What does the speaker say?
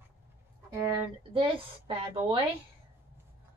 And this bad boy.